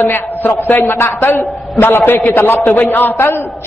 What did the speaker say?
អ្នកស្រុកផ្សេងមកដាក់ទៅ ដល់ពេលគេត្រឡប់ទៅវិញអស់ទៅ។